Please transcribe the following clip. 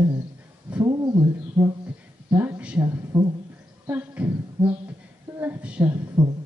Turn, forward rock, back shuffle, back rock, left shuffle.